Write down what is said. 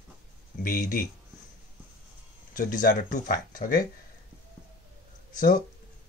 BD. So these are the two parts. Okay, so.